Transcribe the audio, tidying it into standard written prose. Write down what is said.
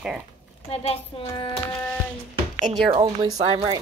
Here. My best slime. And your only slime right